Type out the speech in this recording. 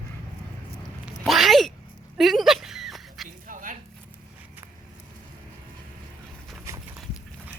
ไป ดึงกัน กินข้าวกัน